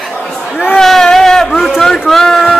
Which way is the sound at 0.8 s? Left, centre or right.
Centre.